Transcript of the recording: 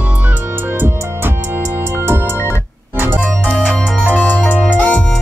(no speech)